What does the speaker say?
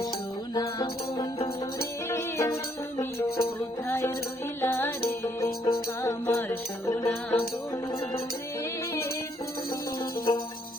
সোনা বন্ধু রে, তুমি কোথায় রইলা রে? আমার সোনা বন্ধু রে, তুমি।